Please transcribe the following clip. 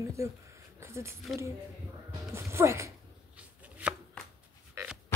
Because it's literally frick.